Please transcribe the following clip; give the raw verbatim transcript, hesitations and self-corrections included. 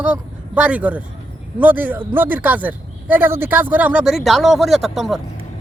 বাড়ি ঘরের নদী নদীর কাজের এটা যদি কাজ করে আমরা বেরি ডালও ভরিয়ে থাকতাম পারবো।